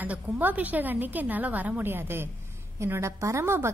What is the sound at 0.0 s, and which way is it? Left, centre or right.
A woman's voice, right.